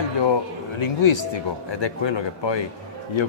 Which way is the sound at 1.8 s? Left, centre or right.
Left.